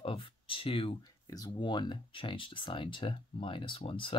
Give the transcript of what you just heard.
Of 2 is 1, change the sign to minus 1. So